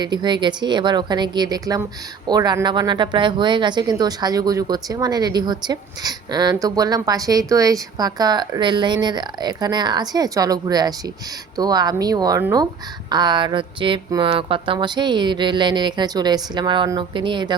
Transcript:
Ready হয়ে গেছি। এবার ওখানে গিয়ে দেখলাম ওর রান্নাবান্নাটা প্রায় হয়ে গেছে, কিন্তু ও সাজুগুজু করছে, মানে রেডি হচ্ছে। তো বললাম পাশেই তো এই ফাঁকা রেল লাইনের এখানে আছে, চলো ঘুরে আসি। তো আমি, অর্ণব আর হচ্ছে কর্তামশাই এই রেল লাইনের এখানে চলে এসেছিলাম। আর অর্ণবকে নিয়ে এই।